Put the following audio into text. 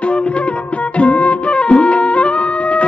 (no speech)